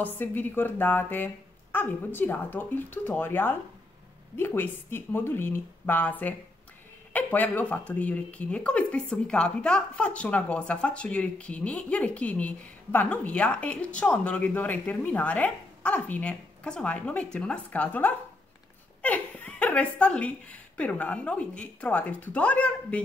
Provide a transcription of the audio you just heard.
Se vi ricordate, avevo girato il tutorial di questi modulini base e poi avevo fatto degli orecchini e come spesso mi capita faccio una cosa, faccio gli orecchini, gli orecchini vanno via e il ciondolo che dovrei terminare alla fine, casomai, lo metto in una scatola e resta lì per un anno. Quindi trovate il tutorial degli